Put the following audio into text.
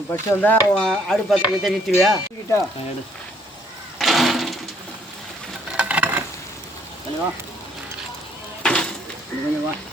First வந்தால் அடுப்பு பற்ற வச்சு நிறுத்திடுவியா? கிட்டா. எடு. கொஞ்சம் வா. கொஞ்சம் வா.